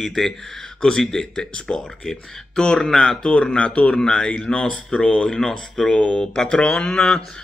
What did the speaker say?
Cosiddette sporche. Torna, torna, torna il nostro patron.